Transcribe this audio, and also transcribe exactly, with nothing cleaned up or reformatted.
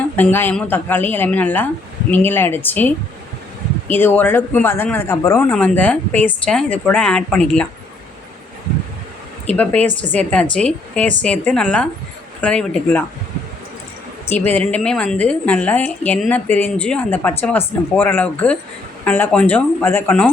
வெங்காயமும் தக்காளி எல்லாமே நல்லா மிங்கில் ஆகிடுச்சி. இது ஓரளவுக்கு வதங்கினதுக்கப்புறம் நம்ம அந்த பேஸ்ட்டை இது கூட ஆட் பண்ணிக்கலாம். இப்போ பேஸ்ட்டு சேர்த்தாச்சு. பேஸ்ட் சேர்த்து நல்லா கிளறி விட்டுக்கலாம். இப்போ இது ரெண்டுமே வந்து நல்லா எண்ணெய் பிரிஞ்சு அந்த பச்சை வாசனை போகிற அளவுக்கு நல்லா கொஞ்சம் வதக்கணும்.